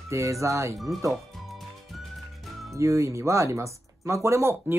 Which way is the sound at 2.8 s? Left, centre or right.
Right.